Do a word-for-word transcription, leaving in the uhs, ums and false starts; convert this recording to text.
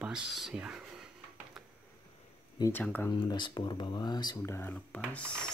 Lepas ya. Ini cangkang dashboard bawah sudah lepas.